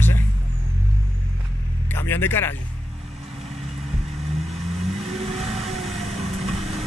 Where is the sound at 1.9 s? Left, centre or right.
Centre.